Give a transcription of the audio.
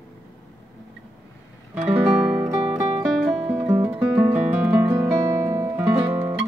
(no speech)